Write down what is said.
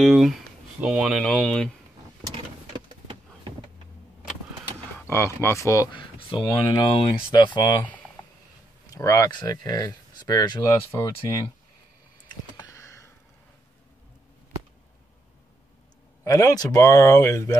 It's the one and only. Oh, my fault. It's the one and only Stefan Rocks, aka Spiritual S14. I know tomorrow is